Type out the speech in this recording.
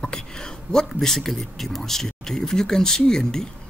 Okay, what basically it demonstrates, if you can see in the